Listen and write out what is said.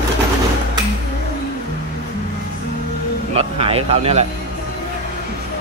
น็อตหายคราวนี้แหละ